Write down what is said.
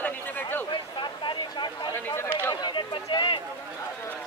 नीचे बैठ जाओ, नीचे बैठ जाओ।